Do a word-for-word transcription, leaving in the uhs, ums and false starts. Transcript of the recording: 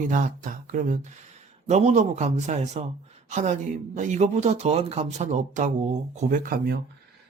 나았다. 그러면 너무너무 감사해서 하나님, 나 이거보다 더한 감사는 없다고 고백하며.